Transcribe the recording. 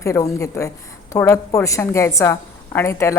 फिरवून घेतो आहे. थोडा पोर्शन घ्यायचा आणि त्याला.